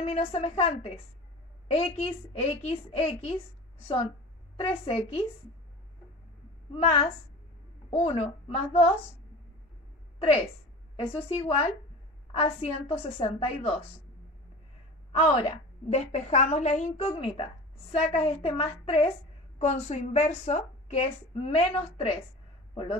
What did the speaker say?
Términos semejantes, x, x, x son 3x más 1 más 2, 3. Eso es igual a 162. Ahora, despejamos las incógnitas. Sacas este más 3 con su inverso, que es menos 3. Por lo